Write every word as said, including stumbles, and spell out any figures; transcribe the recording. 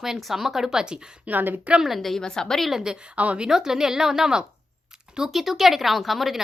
எனக்கு செம்ம கடுப்பாச்சு. நான் அந்த விக்ரம்லேருந்து, இவன் சபரிலேருந்து, அவன் வினோத்லேருந்து எல்லாம் வந்து அவன் தூக்கி தூக்கி அடிக்கிறான் அவன் கமருதீன்.